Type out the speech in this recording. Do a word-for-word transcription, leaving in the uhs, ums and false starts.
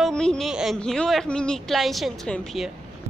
Mini, een heel erg mini klein centrumpje.